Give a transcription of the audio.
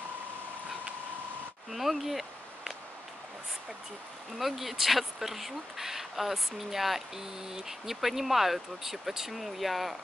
Многие, господи, многие часто ржут с меня и не понимают вообще, почему я